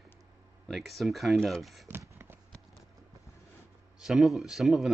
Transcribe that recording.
Like some kind of, some of them.